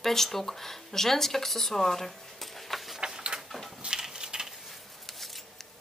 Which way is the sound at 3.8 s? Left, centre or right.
Right.